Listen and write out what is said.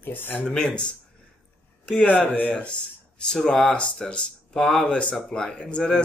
Yes. And means PRS, thrusters, power supply, and the rest.